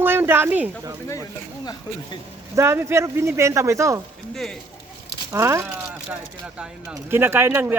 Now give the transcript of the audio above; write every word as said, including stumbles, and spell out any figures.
Ngayon dami. Tapos ngayon, nagbunga ulit. Dami pero binibenta mo ito. Hindi. Ha? Kinakain, kinakain lang. Kinakain lang.